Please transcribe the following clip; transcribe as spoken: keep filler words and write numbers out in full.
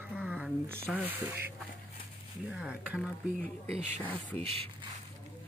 Can't selfish. Yeah, cannot be a selfish.